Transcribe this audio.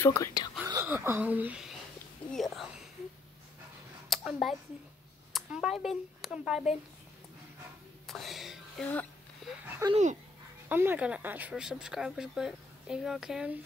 If you couldn't tell. Yeah. I'm vibing. I'm vibing. I'm vibing. Yeah. I'm not gonna ask for subscribers, but if y'all can.